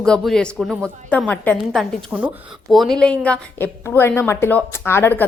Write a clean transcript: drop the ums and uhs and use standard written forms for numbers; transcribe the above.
గబ్బు చేసుకుండు, మొత్తం మట్టి అంతా అంటించుకుండు. పోనీలే ఇంకా ఎప్పుడు అయినా మట్టిలో ఆడాడు కదా.